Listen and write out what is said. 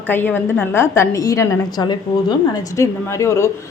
கையை வந்து நல்லா தண்ணி ஈரம் நினச்சாலே போதும். நினச்சிட்டு இந்த மாதிரி ஒரு